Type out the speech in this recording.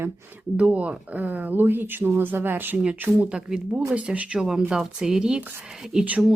До логічного завершення, чому так відбулося, що вам дав цей рік і чому.